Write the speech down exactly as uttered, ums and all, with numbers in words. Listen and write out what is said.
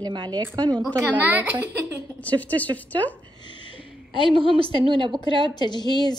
عليكم ونطلع عليكم. شفتوا شفتوا؟ المهم استنونا بكره بتجهيز.